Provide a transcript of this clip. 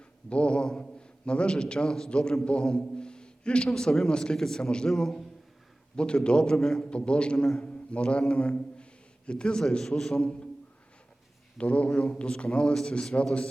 Бога, нове життя з добрим Богом, і щоб самим, наскільки це можливо, бути добрими, побожними, моральними, йти за Ісусом дорогою досконалості, святості.